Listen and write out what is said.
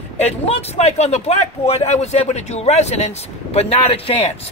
It looks like on the blackboard I was able to do resonance, but not a chance.